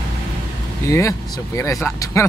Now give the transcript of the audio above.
Iya, supirnya selak.